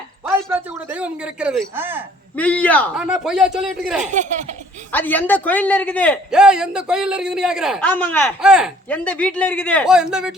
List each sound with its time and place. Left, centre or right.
0.3 s a man's voice: centre
2.3 s a man's voice: centre
4.0 s speech: right
4.9 s a man's voice: centre